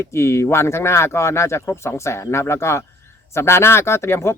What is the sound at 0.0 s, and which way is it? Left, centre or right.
Speech, left.